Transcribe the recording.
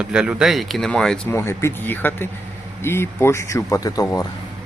Для людей, які не мають змоги під'їхати і пощупати товар.